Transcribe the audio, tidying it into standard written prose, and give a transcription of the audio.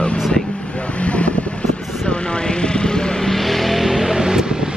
Focusing. This is so annoying.